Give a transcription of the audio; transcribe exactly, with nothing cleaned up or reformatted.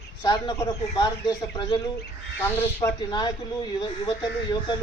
సాధన కొరకు భారతదేశ ప్రజలు, కాంగ్రెస్ పార్టీ నాయకులు, యువ యువతలు, యువకులు.